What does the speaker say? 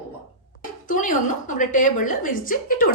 തുണിയൊന്നും നമ്മുടെ ടേബിളിൽ വിരിച്ച് ഇട്ട്.